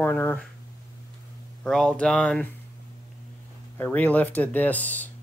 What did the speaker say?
Corner are all done. I relifted this.